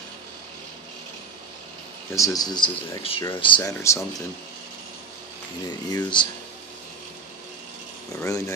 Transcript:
Guess this is his extra set or something he didn't use. But really nice.